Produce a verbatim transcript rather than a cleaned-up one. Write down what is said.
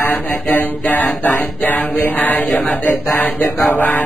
ทจัญจาสัจจังวิหายมติตาจกวา